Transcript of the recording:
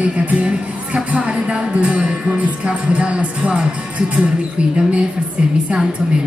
Catene, scappare dal dolore come scappo dalla scuola. Tu torni qui da me, forse mi sento meno.